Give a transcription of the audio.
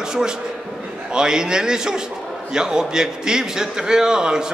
Ainelisust ja objektiivset reaalsust.